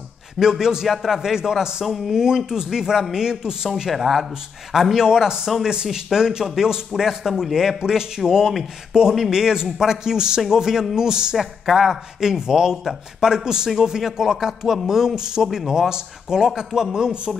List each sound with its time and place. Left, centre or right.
0.4 s speech: centre
0.8 s speech: centre
3.9 s speech: centre
11.3 s speech: centre